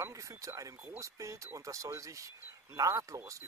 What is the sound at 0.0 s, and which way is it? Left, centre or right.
Speech, right.